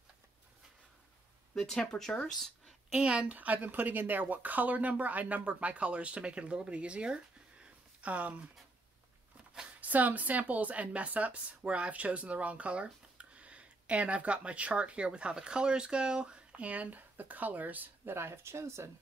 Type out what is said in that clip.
The temperatures, and I've been putting in there what color number. I numbered my colors to make it a little bit easier. Some samples and mess ups where I've chosen the wrong color. And I've got my chart here with how the colors go and the colors that I have chosen.